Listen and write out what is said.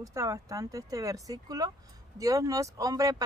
Gusta bastante este versículo. Dios no es hombre.